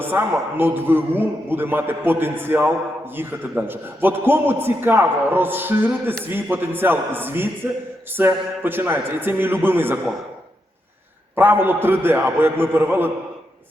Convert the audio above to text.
Сама, но двигун буде мати потенціал їхати далі. От кому цікаво розширити свій потенціал, звідси все починається. І це мій любимий закон. Правило 3D, або, як ми перевели,